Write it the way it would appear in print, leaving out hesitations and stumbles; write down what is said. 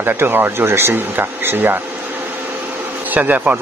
它正好就是11，你看11安。现在放出。